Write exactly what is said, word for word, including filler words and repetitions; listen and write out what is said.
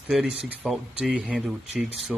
thirty-six volt D-handle jigsaw.